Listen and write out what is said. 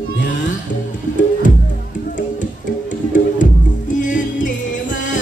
Ya. Yen liwat.